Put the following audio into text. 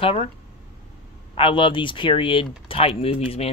Cover. I love these period type movies, man.